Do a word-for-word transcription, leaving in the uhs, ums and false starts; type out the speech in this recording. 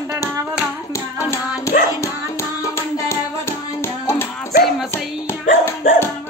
वंडना बधाइयां। नानी नाना वंडे बधाइयां। ओ मासी मसैया।